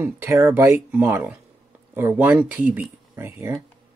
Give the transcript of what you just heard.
Terabyte model, or 1 TB right here.